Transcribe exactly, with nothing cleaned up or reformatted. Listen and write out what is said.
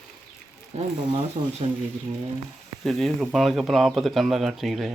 ஏன் இப்போ மனசு வந்துச்சான்னு கேட்குறீங்க? சரி, ரொம்ப நாளைக்கு அப்புறம் ஆப்பத்தை கண்ணில் காட்டுறீங்களே.